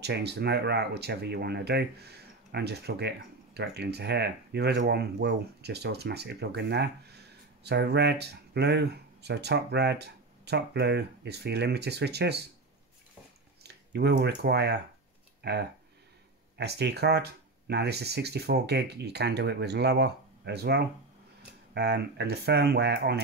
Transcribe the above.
Change the motor out, whichever you want to do, and just plug it directly into here. Your other one will just automatically plug in there. So red, blue, so top red, top blue is for your limiter switches. You will require a SD card. Now this is 64 gig, you can do it with lower as well. And the firmware on